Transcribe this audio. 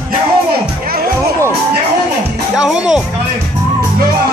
Yɛ homo. Yɛ homo. Yɛ homo. Yɛ homo. Charlie. Lower.